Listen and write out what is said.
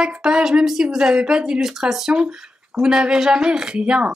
Chaque page, même si vous n'avez pas d'illustration, vous n'avez jamais rien.